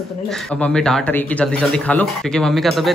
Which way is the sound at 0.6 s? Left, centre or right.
Centre.